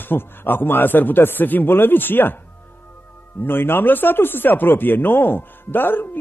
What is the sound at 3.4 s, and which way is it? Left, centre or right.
Speech, left.